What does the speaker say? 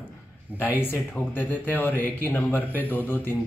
Die से ठोक देते थे और एक ही नंबर पे दो दो तीन।